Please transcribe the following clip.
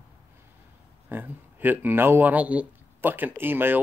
And hit no, I don't want fucking email.